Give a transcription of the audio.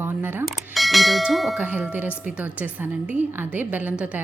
బాగున్నారా? ఈరోజు ఒక హెల్తీ రెసిపీతో వచ్చేసానండి. అదే బెల్లంతో తయారు.